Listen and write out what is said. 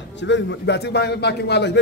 Ṣe bẹ́ẹ̀ ìgbà tí Mákin wá lọ.